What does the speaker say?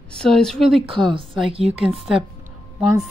So it's really close. Like you can step one